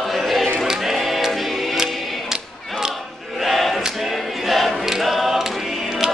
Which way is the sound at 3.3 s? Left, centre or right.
Centre.